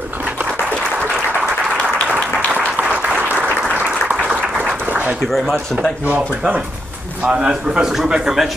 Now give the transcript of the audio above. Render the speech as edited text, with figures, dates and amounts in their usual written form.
Thank you very much, and thank you all for coming. As Professor Brubaker mentioned,